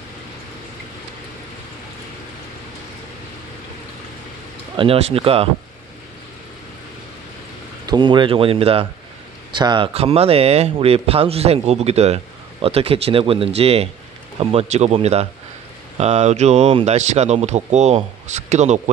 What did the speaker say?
안녕하십니까, 동물의 종원입니다. 자, 간만에 우리 반수생 거북이들 어떻게 지내고 있는지 한번 찍어봅니다. 요즘 날씨가 너무 덥고 습기도 높고.